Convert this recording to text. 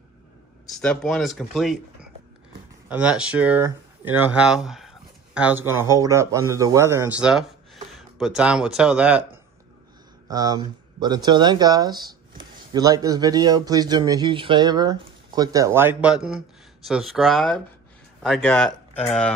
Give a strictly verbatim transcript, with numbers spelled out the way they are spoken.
Step one is complete. I'm not sure, you know, how, how it's gonna hold up under the weather and stuff, but time will tell that. Um, but until then, guys, if you like this video, please do me a huge favor. Click that like button, subscribe. I got, uh,